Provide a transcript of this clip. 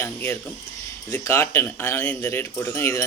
அங்கேயே இருக்கும். இது காட்டன், அதனால தான் இந்த ரேட் போட்டிருக்காங்க. இதில்.